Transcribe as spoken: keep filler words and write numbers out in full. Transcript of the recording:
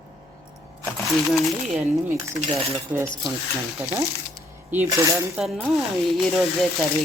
ఇదిగోండి, ఇవన్నీ మిక్సీ జార్లోకి వేసుకుంటున్నాను కదా. ఈ పొడి అంతాను ఈరోజే కర్రీ.